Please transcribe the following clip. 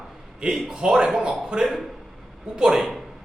এই খড় এবং অক্ষরের উপরে।